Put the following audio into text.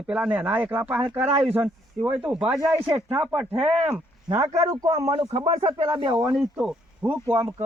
પેલા નેના એકલા પાસે કરાયું છે ને, એ હોય તો ઊભા જાય છે ઠા પઠેમ. ના કરું કોમ, મને ખબર છે પેલા બેહોની તો હું કોમ.